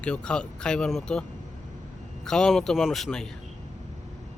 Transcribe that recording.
কেউ খাইবার মতো, খাওয়ার মতো মানুষ নাই।